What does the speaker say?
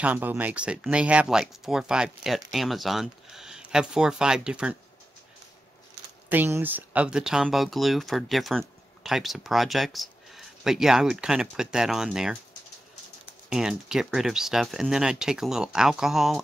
Tombow makes it. And they have like 4 or 5 at Amazon. Have 4 or 5 different things of the Tombow glue for different types of projects. But yeah, I would kind of put that on there and get rid of stuff. And then I'd take a little alcohol.